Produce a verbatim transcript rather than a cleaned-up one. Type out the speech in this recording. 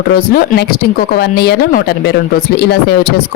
రోజులు, నెక్స్ట్ ఇంకొక వన్ ఇయర్లో నూట ఎనభై రెండు రోజులు, ఇలా సేవ్ చేసుకో.